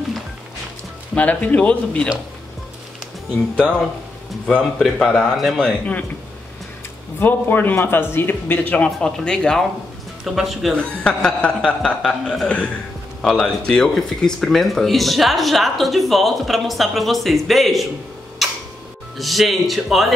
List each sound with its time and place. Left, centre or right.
1.1 s speech: centre
3.5 s speech: centre
7.2 s a man's voice: left
8.8 s speech: centre
10.2 s speech: centre
10.8 s speech: centre
12.4 s speech: centre
18.4 s tick-tock: centre
19.1 s speech: centre